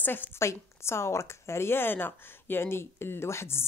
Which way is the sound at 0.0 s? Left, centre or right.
Left.